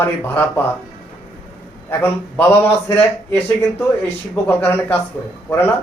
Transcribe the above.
ভাড়া পা। এখন বাবা মা ছেড়ে এসে কিন্তু এই শিল্প কলকারখানায় কাজ করে না।